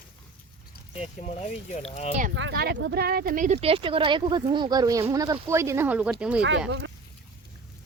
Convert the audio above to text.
દેશી મણ આવી ગયો ને આ. એમ તારે ગભરાવે તો મેં કીધું ટેસ્ટ કરો એક વખત, હું કરું એમ. હું નકર કોઈ દી ન હોલું કરતી હું ત્યાં.